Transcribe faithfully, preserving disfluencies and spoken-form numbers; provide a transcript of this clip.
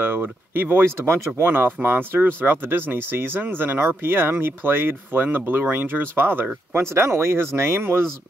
He voiced a bunch of one-off monsters throughout the Disney seasons, and in R P M he played Flynn the Blue Ranger's father. Coincidentally, his name was